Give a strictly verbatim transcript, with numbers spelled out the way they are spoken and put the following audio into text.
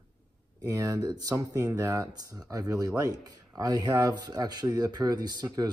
And it's something that I really like. I have actually a pair of these sneakers.